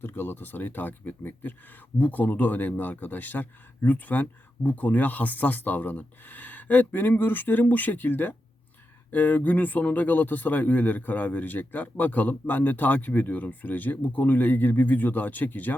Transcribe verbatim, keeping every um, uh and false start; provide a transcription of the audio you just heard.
Galatasaray'ı takip etmektir. Bu konuda önemli arkadaşlar. Lütfen bu konuya hassas davranın. Evet, benim görüşlerim bu şekilde. Ee, günün sonunda Galatasaray üyeleri karar verecekler. Bakalım, ben de takip ediyorum süreci. Bu konuyla ilgili bir video daha çekeceğim.